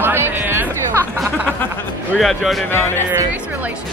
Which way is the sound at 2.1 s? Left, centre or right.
Centre.